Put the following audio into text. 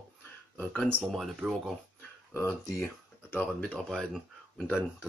Ganz normale Bürger, die daran mitarbeiten und dann das.